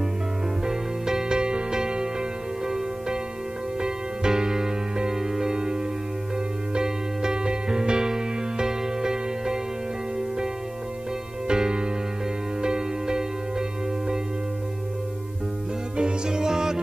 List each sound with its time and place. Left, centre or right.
0.7 s music: centre
3.8 s music: centre
11.4 s music: centre
16.0 s music: centre